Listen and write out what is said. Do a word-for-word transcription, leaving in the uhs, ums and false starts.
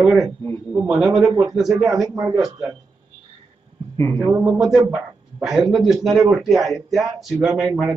बरोबर आहे. हम्म. मग मनामध्ये पोचण्यासाठी अनेक मार्ग असतात. हम्म. त्यामुळे मग मग ते बा- बाहेरनं दिसणाऱ्या गोष्टी आहेत त्या सिल्वा माइंड म्हणा.